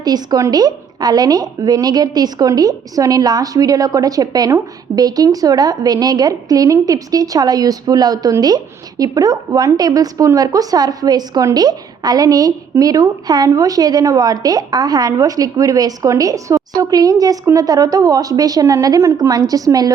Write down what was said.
తీసుకోండి. అలానే వెనిగర్ తీసుకోండి. సో నేను లాస్ట్ వీడియోలో కూడా చెప్పాను, baking soda vinegar cleaning టిప్స్కి చాలా యూస్ఫుల్ అవుతుంది. ఇప్పుడు 1 టేబుల్ స్పూన్ వరకు సర్ఫ్ వేసుకోండి. అలానే మీరు హ్యాండ్ వాష్ ఏదైనా వాడితే ఆ hand wash liquid వేసుకోండి. సో క్లీన్ చేసుకున్న తర్వాత వాష్ బేసిన్ అన్నది మనకు మంచి స్మెల్.